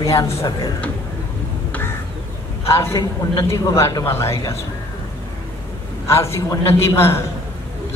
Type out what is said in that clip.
अभियान सकेर आर्थिक उन्नतिको बाटोमा लागेका छौँ। आर्थिक उन्नतिमा।